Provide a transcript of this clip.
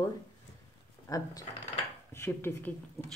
अब शिफ्ट इसकी।